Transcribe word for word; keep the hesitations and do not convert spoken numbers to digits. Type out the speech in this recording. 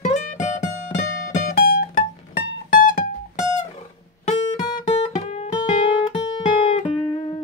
(no speech)